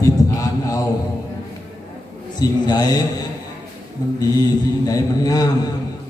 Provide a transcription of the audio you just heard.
ธิษฐานเอา สิ่งใด มันดีสิ่งใดมันงาม